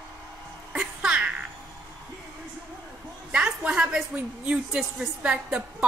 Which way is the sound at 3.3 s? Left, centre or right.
Centre.